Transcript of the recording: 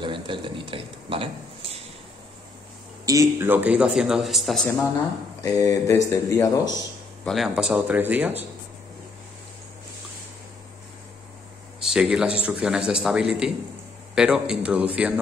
Simplemente el denitrate, ¿vale? Y lo que he ido haciendo esta semana, desde el día 2, ¿vale? Han pasado 3 días. Seguir las instrucciones de Stability, pero introduciendo